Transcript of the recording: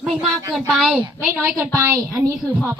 ไม่มากเกินไป ไม่น้อยเกินไป อันนี้คือพอ